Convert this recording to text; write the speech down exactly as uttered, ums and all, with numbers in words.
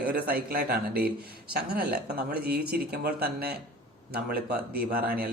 ഒരു സൈക്കിളായിട്ടാണ് ഡെയിലി. പക്ഷെ അങ്ങനെയല്ല, ഇപ്പം നമ്മൾ ജീവിച്ചിരിക്കുമ്പോൾ തന്നെ നമ്മളിപ്പോൾ ദീപാറാണി.